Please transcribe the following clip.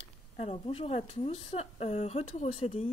Alors bonjour à tous, retour au CDI.